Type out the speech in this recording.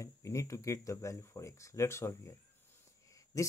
We need to get the value for x. Let's solve here. This